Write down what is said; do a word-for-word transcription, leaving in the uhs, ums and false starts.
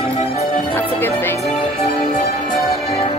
That's a good thing.